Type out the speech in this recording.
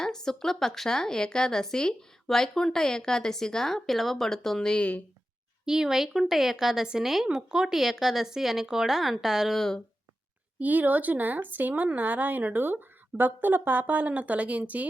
శుక్లపక్ష ఏకాదశి వైకుంఠ ఏకాదశిగా పిలువబడుతుంది. ఈ వైకుంఠ ఏకాదశినే ముక్కోటి ఏకాదశి అని కూడా అంటారు. ఈ రోజున శ్రీమన్నారాయణుడు భక్తుల పాపాలను తొలగించి.